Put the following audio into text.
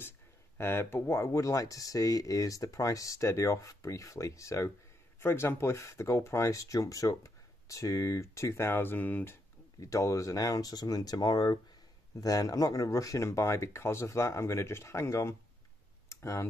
But what I would like to see is the price steady off briefly. So, for example, if the gold price jumps up to $2,000 an ounce or something tomorrow, then I'm not going to rush in and buy because of that. I'm going to just hang on and